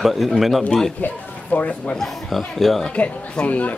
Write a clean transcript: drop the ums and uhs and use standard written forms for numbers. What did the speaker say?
But it may not be. Cat, forest one. Huh? Yeah. Cat from the